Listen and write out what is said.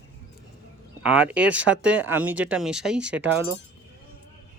আর এর সাথে আমি যেটা মেশাই সেটা হলো